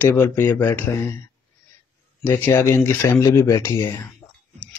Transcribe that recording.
Table पे ये बैठ रहे हैं। देखिए आगे इनकी फैमिली भी बैठी है।